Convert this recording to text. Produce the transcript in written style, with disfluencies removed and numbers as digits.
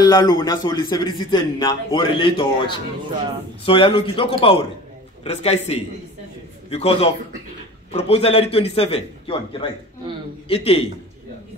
La lona, so le sebedisitse nna hore le dodge. So yaanong ke tlo kopa hore re ska e senya because of proposal ya di-27 ke yone, ke right, e teng.